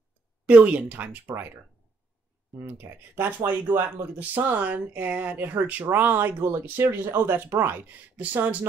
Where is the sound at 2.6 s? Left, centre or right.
Right.